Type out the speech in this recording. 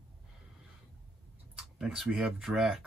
Next we have Drax.